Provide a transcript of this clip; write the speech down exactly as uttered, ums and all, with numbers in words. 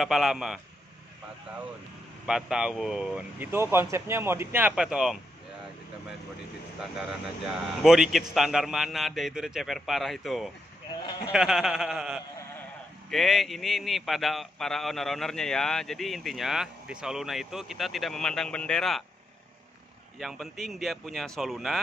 Berapa lama? Empat tahun. Empat tahun. Itu konsepnya modifnya apa tuh, Om? Ya, kita main body kit standaran aja. Body kit standar mana ada itu, udah ceper parah itu. Oke, ini nih pada para owner-ownernya ya. Jadi intinya di Soluna itu kita tidak memandang bendera. Yang penting dia punya Soluna.